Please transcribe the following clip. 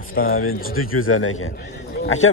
Avtomobil juda go'zal ekan. Aka.